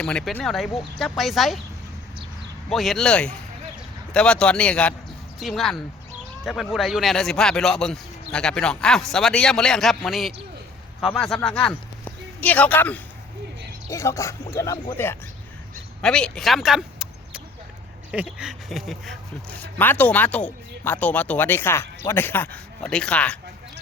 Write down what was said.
มื้อนี้เป็นแนวใดบุจะไปไส บ่เห็นเลย แต่ว่าตอนนี้ก็ทีมงาน จะเป็นผู้ใดอยู่แน่เดี๋ยวสิพาไปเลาะเบิ่งนะครับพี่น้องอ้าวสวัสดียามมื้อแลงครับมื้อนี้ เข้ามาสำนักงาน อีเขากำ อีเขากำมึงก็นำกูแต่ มาพี่กำกำ มาตู่มาตู่มาตู่มาตู่สวัสดีค่ะสวัสดีค่ะสวัสดีค่ะ